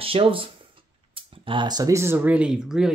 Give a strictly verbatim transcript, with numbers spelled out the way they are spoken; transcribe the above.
Shelves. Uh, so this is a really, really